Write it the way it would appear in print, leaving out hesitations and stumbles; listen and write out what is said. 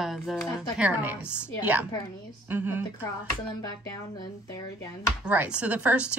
The Pyrenees. Yeah, the Pyrenees. At the cross, and then back down, and there again. Right, so the first